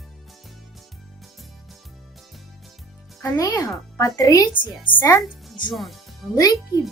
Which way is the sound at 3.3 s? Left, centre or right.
Centre.